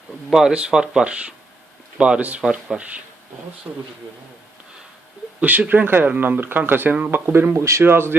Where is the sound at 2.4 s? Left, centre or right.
Centre.